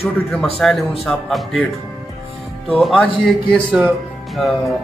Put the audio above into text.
छोटे छोटे मसाइल हैं उनसे आप अपडेट हों। तो आज ये केस।